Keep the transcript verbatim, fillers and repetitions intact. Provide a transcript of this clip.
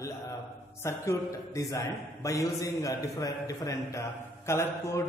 uh, circuit design by using uh, different, different uh, color code.